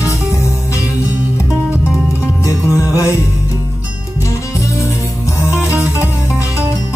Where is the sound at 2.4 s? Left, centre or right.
Left.